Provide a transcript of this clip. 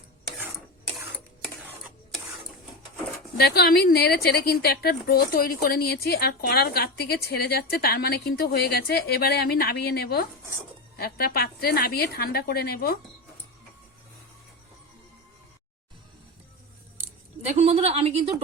দেখো আমি নেড়ে চেড়ে কিন্তু একটা ডো তৈরি করে নিয়েছি, আর কড়ার গাত থেকে ছেড়ে যাচ্ছে, তার মানে কিন্তু হয়ে গেছে। এবারে আমি নাবিয়ে নেব, একটা পাত্রে নাবিয়ে ঠান্ডা করে নেব। দেখুন বন্ধুরা, আমি কিন্তু